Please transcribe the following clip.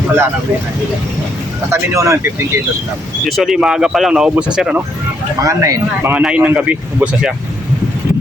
Wala nang rin. Basta minimum namin 15 kilos lang. Usually maaga pa lang, naubos na sir, ano? Mga 9. Mga 9 ng gabi, ubos na siya.